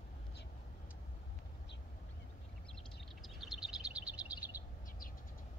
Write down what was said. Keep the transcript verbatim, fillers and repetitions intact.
(no speech)